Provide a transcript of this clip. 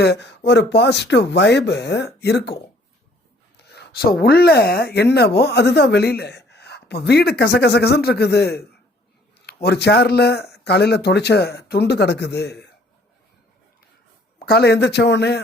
ஒரு positive vibe இருக்கும். So உள்ள என்னவோ அதுதான் வெளியில். இப்போ வீடு கச கச கசன்னு இருக்குது, ஒரு சேரில் காலையில் துடைச்ச துண்டு கிடக்குது, காலை எந்திரிச்ச உடனே.